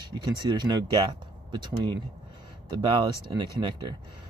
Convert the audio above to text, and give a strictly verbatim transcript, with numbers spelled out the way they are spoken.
You can see there's no gap between the ballast and the connector.